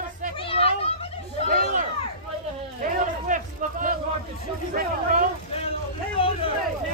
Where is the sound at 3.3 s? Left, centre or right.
Right.